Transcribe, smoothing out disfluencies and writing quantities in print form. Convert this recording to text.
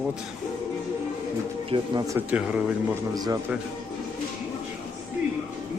От від 15 гривень можна взяти.